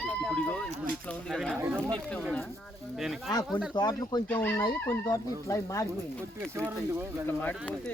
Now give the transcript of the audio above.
ఇప్పుడు ఇగో, ఇప్పుడు ఇట్లా ఉంది కదా, అన్ని ఇట్లా ఉన్నాయా? కొన్ని తోటలు కొంచెం ఉన్నాయి, కొన్ని తోటలు ఇట్లా మారిపోయినాయి. ఇట్లా మాడిపోతే.